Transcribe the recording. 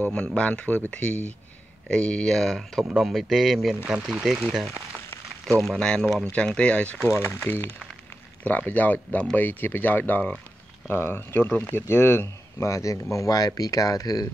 មិនបានធ្វើពិធីអីធំដុំអីទេ មានកម្មវិធីទេ គឺថាសូមណែនាំអញ្ចឹងទេ ឲ្យស្គាល់អំពីសារៈប្រយោជន៍ ដើម្បីជាប្រយោជន៍ដល់ជនរួមជាតិយើង។ បាទ យើងបង្វែរពីការធ្វើ។